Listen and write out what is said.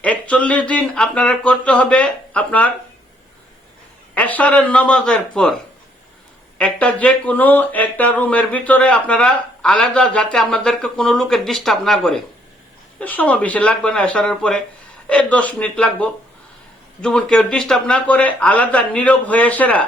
41 দিন আপনারা করতে হবে আপনার এশারের নামাজের পর একটা যে কোনো একটা রুমের ভিতরে আপনারা আলাদা, যাতে আপনাদেরকে কোনো লোকের ডিস্টার্ব না করে। সময় বেশি লাগবে না, এশারের পরে এই 10 মিনিট লাগবো। যেমন কেউ ডিস্টার্ব না করে, আলাদা নীরব হয়ে সেরা।